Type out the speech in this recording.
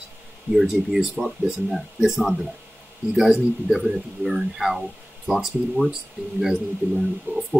Your GPU is fucked, this and that. It's not that. You guys need to definitely learn how clock speed works, and you guys need to learn, of course,